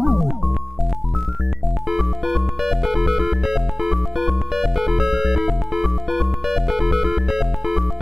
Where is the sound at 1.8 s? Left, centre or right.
Centre.